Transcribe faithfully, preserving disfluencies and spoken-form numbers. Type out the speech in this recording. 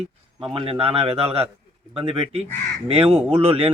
మమ్మల్ని నానా విధాలుగా ఇబ్బంది పెట్టి మేము ఊళ్ళో లేని.